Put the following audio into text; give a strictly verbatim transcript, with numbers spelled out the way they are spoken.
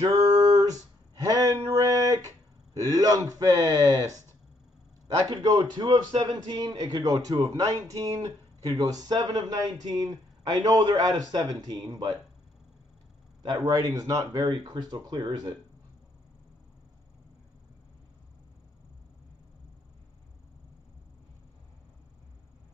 Rangers, Henrik Lundqvist. That could go two of seventeen. It could go two of nineteen. It could go seven of nineteen. I know they're out of seventeen, but that writing is not very crystal clear, is it?